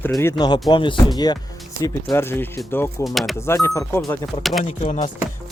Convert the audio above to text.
Рідного повністю, є всі підтверджуючі документи. Задній фаркоп, задні парктроніки у нас.